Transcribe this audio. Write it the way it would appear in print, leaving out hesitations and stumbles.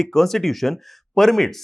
The Constitution permits.